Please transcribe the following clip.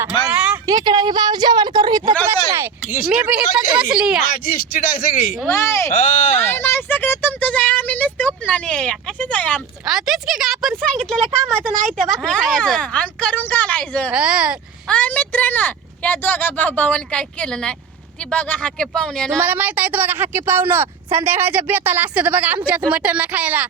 मग इकडं ही भाऊ जेवण करून इथंच बसलाय, मी बी इथंच बसली या. माझी इस्टेट आहे सगळी. वय. हा. नाही नाही, सगळं तुमचंच आहे, आम्ही नुसते उपनाने आहे. कशाच आहे आमचं? तेच की ग, आपण सांगितलेल्या कामाचं नाही त्या भाकरी खायचं. हा, आणि करून घालायचं. हा. अय मित्रांनो, या दोघा भाऊ भावाने काय केलं नाही ती बघा हाके पाहुण्यानं. तुम्हाला माहित आहे तर बघा, हाके पाहुणं संध्याकाळच्या बेताला असते तर बघा आमच्याच मटण खायला.